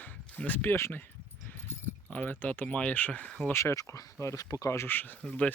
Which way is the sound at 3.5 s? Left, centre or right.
Left.